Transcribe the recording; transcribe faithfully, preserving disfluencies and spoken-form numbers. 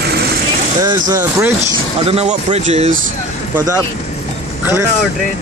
There's a bridge. I don't know what bridge it is, but that cliff.